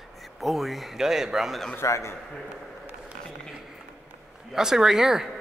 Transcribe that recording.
Boy. Go ahead, bro. I'm going to try again. I say right here.